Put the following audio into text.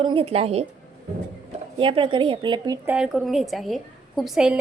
करून घेतलं आहे. या प्रकारे हे आपल्याला पीठ तयार करून घ्यायचं आहे. खूप सैल.